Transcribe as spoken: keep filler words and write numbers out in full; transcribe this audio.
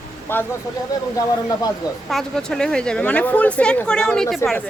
পাঁচ গজ হলে হবে এবং জামার ওড়না পাঁচ গজ। পাঁচ গজ হলে হয়ে যাবে, মানে ফুল সেট করেও নিতে পারবে।